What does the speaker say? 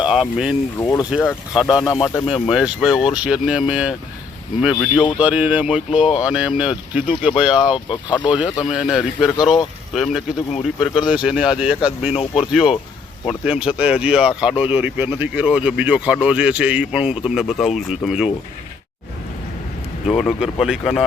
આ main road છે. આ ખાડાના માટે મેં મહેશભાઈ ઓરશિયરને મેં વિડીયો ઉતારીને મોકલો અને એમને કીધું કે ભાઈ, આ ખાડો છે, તમે એને રિપેર કરો. તો એમને કીધું કે હું રિપેર કરી દઈશ. એને આજે એકાદ મહિનો ઉપર થયો, પણ તેમ છતાંય હજી આ ખાડો જો રિપેર નથી કર્યો. જો બીજો ખાડો જે છે એ પણ હું તમને બતાવું છું, તમે જુઓ. જો નગરપાલિકાના.